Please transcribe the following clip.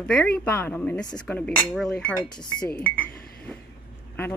Very bottom, and this is going to be really hard to see. I don't